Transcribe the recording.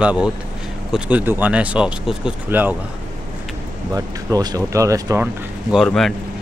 थोड़ा बहुत कुछ कुछ दुकानें, शॉप्स कुछ कुछ खुला होगा, but hotel restaurant government.